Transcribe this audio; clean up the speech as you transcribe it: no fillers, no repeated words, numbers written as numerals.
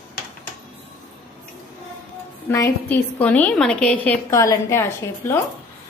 Knife తీసుకొని మనకి ఏ shape కావాలంటే ఆ షేప్లో.